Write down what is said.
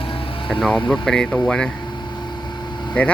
ถนอมรถไปในตัวนะ แต่ถ้า